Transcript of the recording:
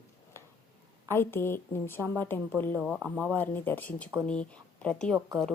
అయితే నిమిషాంబ టెంపుల్లో అమ్మవారిని దర్శించుకొని ప్రతి ఒక్కరూ.